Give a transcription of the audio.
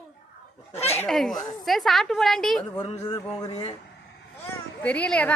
சரி, சாப்பிட்டு போலாண்டி. வந்து ஒரு நிமிஷத்துல போங்கிறீங்க. தெரியலையா?